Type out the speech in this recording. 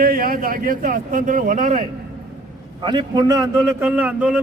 या जागेचं हस्तांतरण होणार आहे आणि पुन्हा आंदोलकांना आंदोलन.